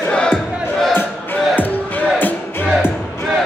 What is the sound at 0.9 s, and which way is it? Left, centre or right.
Battle cry, left.